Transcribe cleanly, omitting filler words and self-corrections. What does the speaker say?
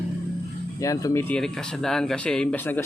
Yan, tumitirik ka sa daan kasi imbes na.